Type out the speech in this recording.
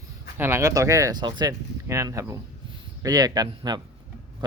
ข้างหลังก็ต่อแค่2เส้นแค่นั้นครับผม ก็แยกกันนะครับ